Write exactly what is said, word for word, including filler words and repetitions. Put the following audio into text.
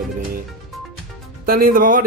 သတင်းတန်လင်းသဘာဝ။